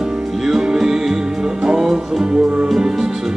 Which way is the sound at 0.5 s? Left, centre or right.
Centre.